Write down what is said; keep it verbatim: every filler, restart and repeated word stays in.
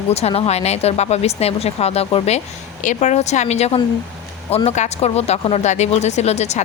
গুছানো হয় নাই। তোর বাবা বিছনায় বসে খাওয়া দাওয়া করবে। এরপর হচ্ছে আমি যখন অন্য কাজ করব তখন ওর দাদি বলতেছিল যে।